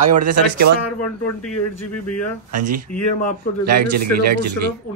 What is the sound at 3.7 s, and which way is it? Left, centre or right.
Speech, right.